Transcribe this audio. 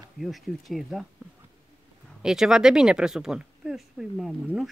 Eu știu ce e, da? E ceva de bine, presupun. Păi eu spui, mamă, nu.